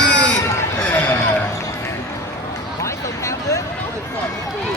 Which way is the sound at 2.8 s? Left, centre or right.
Left.